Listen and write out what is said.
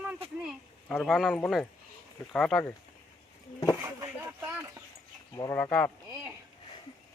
আর ভান আনবো নে, তুই কাট আগে। বড়টা কাট।